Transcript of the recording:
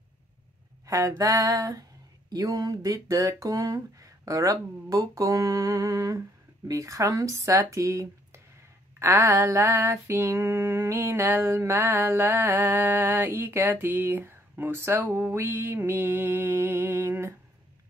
هذا يمددكم ربكم ب5,000 من الملائكة مسومين.